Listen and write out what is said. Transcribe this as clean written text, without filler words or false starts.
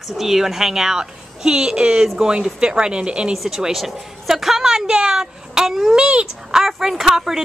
With you and hang out. He is going to fit right into any situation. So come on down and meet our friend Copper.